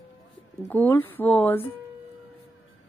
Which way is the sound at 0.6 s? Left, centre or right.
Centre.